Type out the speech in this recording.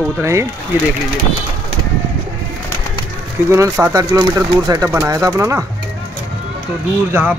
कबूतर हैं ये देख लीजिए, क्योंकि उन्होंने 7-8 किलोमीटर दूर सेटअप बनाया था अपना ना, तो दूर जहाँ।